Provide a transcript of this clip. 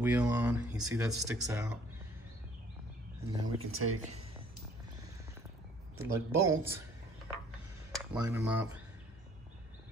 Wheel on, you see that sticks out. And now we can take the lug bolts, line them up.